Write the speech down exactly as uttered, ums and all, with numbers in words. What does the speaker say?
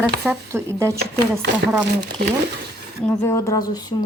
Рецепту йде чотириста грам муки. Ну, ви одразу всю.